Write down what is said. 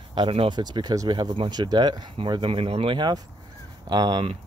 I don't know if it's because we have a bunch of debt, more than we normally have.